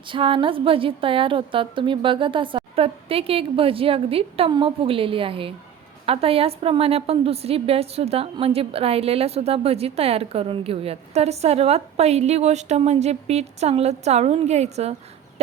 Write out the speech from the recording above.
छानच भजी तयार होतात. तुम्ही बघत असाल, प्रत्येक एक भजी अगदी टम्म फुगलेली आहे. आता याचप्रमाणे आपण दुसरी बॅचसुद्धा म्हणजे राहिलेल्या सुद्धा भजी तयार करून घेऊयात. तर सर्वात पहिली गोष्ट म्हणजे पीठ चांगलं चाळून घ्यायचं.